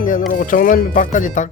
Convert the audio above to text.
내놓으라고 정남이 밥까지 다.